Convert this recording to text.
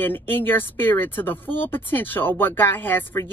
In your spirit to the full potential of what God has for you.